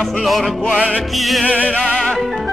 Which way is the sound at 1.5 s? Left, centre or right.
Left.